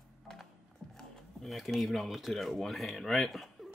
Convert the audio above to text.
And I can even almost do that with one hand, right?